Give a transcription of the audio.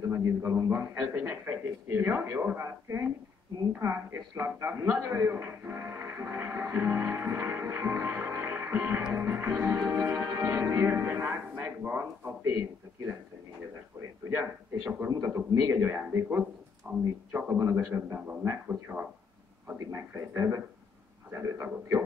A nagy izgalomban. Előtt egy megfejtést kérek, jó? Szóval könyv, munka és labda. Nagyon jó! Ezért tehát megvan a pénz, a 94 000 forint, ugye? És akkor mutatok még egy ajándékot, ami csak abban az esetben van meg, hogyha addig megfejted az előtagot, jó?